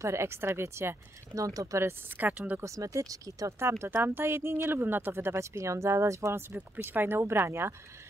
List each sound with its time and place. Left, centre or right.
0.0 s speech: right
1.3 s speech: right
1.8 s speech: right
2.1 s speech: right
2.6 s speech: right
3.8 s speech: right
6.9 s speech: right